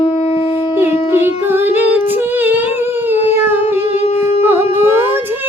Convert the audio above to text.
এ কি করেছি আমি অবুঝে।